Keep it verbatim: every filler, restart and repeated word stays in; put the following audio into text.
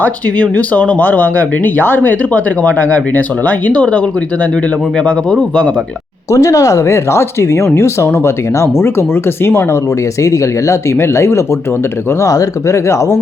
ராஜ் டிவியும் நியூஸ் செவனும் மாறுவாங்க அப்படின்னு யாருமே எதிர்பார்த்திருக்க மாட்டாங்க அப்படின்னே சொல்லலாம். இந்த ஒரு தகவல் குறித்து தான் இந்த வீடியோல முழுமையாக பார்க்க போறோம். வாங்க பார்க்கலாம். கொஞ்ச நாளாகவே ராஜ் டிவியும் நியூஸ் செவனும் பார்த்தீங்கன்னா முழுக்க முழுக்க சீமான் அவர்களுடைய செய்திகள் எல்லாத்தையுமே லைவ்ல போட்டு வந்துட்டு இருக்கிறோம். அதற்கு பிறகு அவங்க.